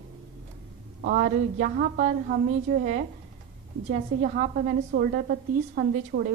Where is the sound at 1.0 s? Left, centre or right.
Right.